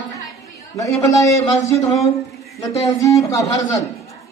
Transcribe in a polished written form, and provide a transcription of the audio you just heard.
न इबला मस्जिद हूँ न तहजीब का फर्जंद।